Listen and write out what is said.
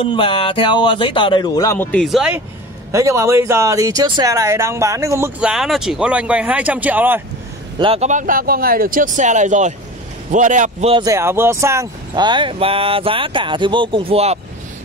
Và theo giấy tờ đầy đủ là 1,5 tỷ. Thế nhưng mà bây giờ thì chiếc xe này đang bán có mức giá nó chỉ có loanh quanh 200 triệu thôi là các bác đã có ngay được chiếc xe này rồi. Vừa đẹp, vừa rẻ, vừa sang. Đấy, và giá cả thì vô cùng phù hợp.